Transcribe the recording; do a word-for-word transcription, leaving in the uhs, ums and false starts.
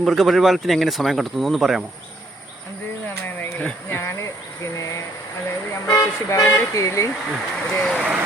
മൃഗപരിപാലനത്തിന് എങ്ങനെ സമയം കണ്ടെത്തുന്നു ഒന്ന് പറയാമോ? അത് പറഞ്ഞിട്ടുണ്ടെങ്കിൽ ഞാൻ പിന്നെ അതായത് നമ്മുടെ കൃഷിഭവന്റെ കീഴിൽ ഒരു.